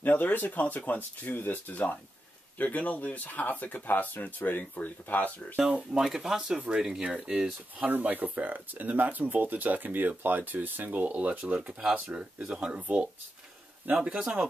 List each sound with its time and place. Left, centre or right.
0.0 s speech: left
5.6 s speech: centre
5.9 s speech: centre
7.7 s speech: right
11.5 s speech: centre